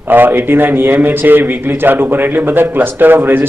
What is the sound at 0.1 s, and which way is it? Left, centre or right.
A man's voice, right.